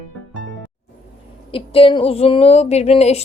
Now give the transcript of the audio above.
İplerin uzunluğu birbirine eşit.